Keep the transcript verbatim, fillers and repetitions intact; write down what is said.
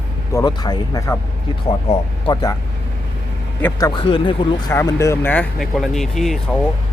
ตัวรถไถนะครับ ที่ถอดออกก็จะ เก็บกลับคืนให้คุณลูกค้าเหมือนเดิมนะ ในกรณีที่เขา